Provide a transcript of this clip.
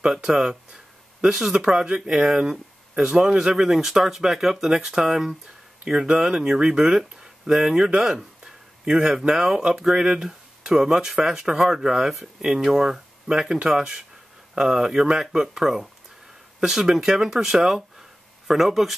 But this is the project, and as long as everything starts back up the next time you're done and you reboot it, then you're done. You have now upgraded to a much faster hard drive in your Macintosh, your MacBook Pro. This has been Kevin Purcell for Notebooks.